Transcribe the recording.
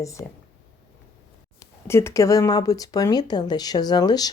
Дітки, ви, мабуть, помітили, що залишилось.